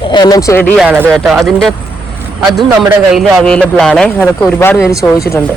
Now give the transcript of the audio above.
ഇനം ചെടിയാണത് കേട്ടോ. അതും നമ്മുടെ കയ്യിൽ അവൈലബിൾ ആണ്. അതൊക്കെ ഒരുപാട് പേര് ചോദിച്ചിട്ടുണ്ട്.